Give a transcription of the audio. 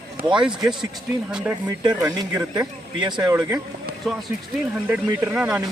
ಬಾಯ್ಸ್ಗೆ 1600 metre running ಇರುತ್ತೆ PSI ಒಳಗೆ. So ಆ 1600 ಮೀಟರ್ನ ನಾನು.